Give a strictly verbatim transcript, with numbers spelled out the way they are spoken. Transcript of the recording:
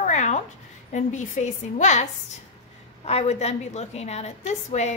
Around and be facing west, I would then be looking at it this way.